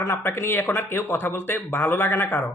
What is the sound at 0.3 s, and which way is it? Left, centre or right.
Speech, left.